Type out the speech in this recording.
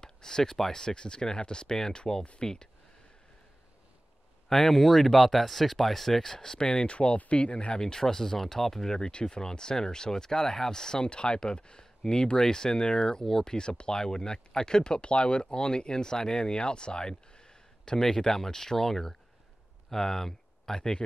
6x6. It's gonna have to span 12 feet. I am worried about that 6x6 spanning 12 feet and having trusses on top of it every 2 foot on center. So it's gotta have some type of knee brace in there or piece of plywood. And I could put plywood on the inside and the outside to make it that much stronger. I think